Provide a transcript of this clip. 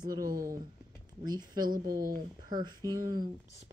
Little refillable perfume.